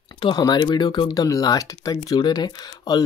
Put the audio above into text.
तो हमारे वीडियो को एकदम लास्ट तक जुड़े रहें और।